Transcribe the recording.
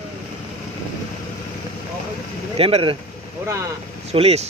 Demper. Ora. Sulis.